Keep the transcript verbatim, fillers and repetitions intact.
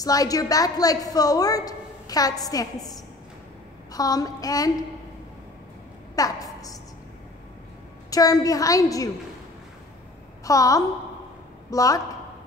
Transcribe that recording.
Slide your back leg forward, cat stance. Palm and back fist. Turn behind you. Palm, block.